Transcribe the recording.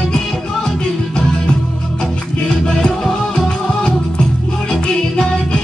देखो दिलबरो दिलबरो मुड़ के ना।